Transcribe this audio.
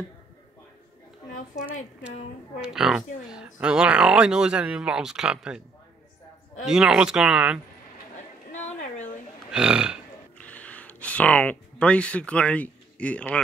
No, Fortnite, no. We're stealing this. All I know is that it involves Cuphead. Do you know what's going on? No, not really. So, basically,